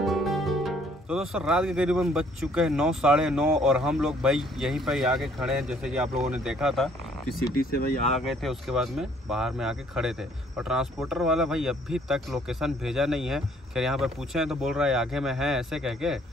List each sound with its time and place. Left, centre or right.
0.0 s speech: centre
7.3 s speech: left
8.3 s speech: centre